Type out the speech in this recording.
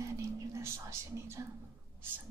邻居在扫兴，你这。